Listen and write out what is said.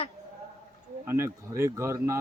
અને ઘરે ઘરના.